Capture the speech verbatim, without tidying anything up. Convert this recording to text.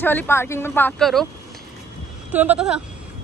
वाली पार्किंग में पार्क करो। तुम्हें पता था?